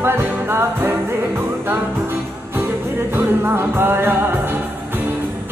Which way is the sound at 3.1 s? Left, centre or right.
Right.